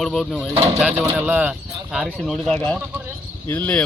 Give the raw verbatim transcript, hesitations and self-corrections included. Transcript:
ನೋಡ್ಬೋದು ನೀವು. ಈ ತ್ಯಾಜ್ಯವನ್ನೆಲ್ಲ ಆರಿಸಿ ನೋಡಿದಾಗ ಇಲ್ಲಿ.